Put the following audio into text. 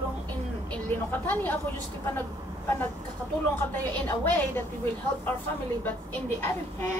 In linukatan ni Apo Diyos ti panagkakatulong katayo in a way that we will help our family, but in the other hand,